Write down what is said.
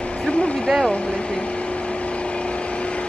Zróbmy wideo lepiej.